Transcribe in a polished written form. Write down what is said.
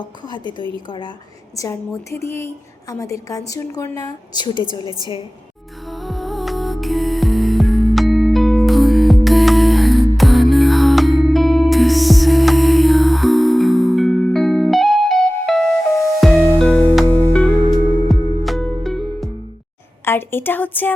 দক্ষ হাতে তৈরি করা, যার মধ্যে দিয়েই আমাদের কাঞ্চনকন্যা ছুটে চলেছে। धागे बुनते हैं तन्हा किस्से यहाँ। আর এটা হচ্ছে।